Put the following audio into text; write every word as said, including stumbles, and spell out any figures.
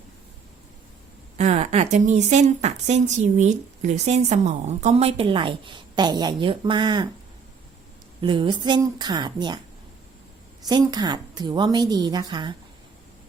อาอาจจะมีเส้นตัดเส้นชีวิตหรือเส้นสมองก็ไม่เป็นไร แต่อย่าเยอะมาก หรือเส้นขาดเนี่ย เส้นขาดถือว่าไม่ดีนะคะ